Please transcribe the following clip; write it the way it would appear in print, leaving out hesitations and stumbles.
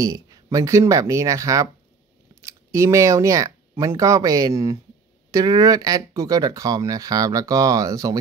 มันขึ้นแบบนี้นะครับ อีเมลเนี่ย มันก็เป็น @google.com นะครับ แล้วก็ส่งไป